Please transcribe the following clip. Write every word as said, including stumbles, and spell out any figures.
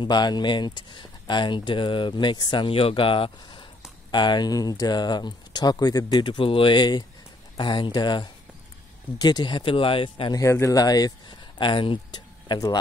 Environment and uh, make some yoga and uh, talk with a beautiful way and uh, get a happy life and healthy life and and love.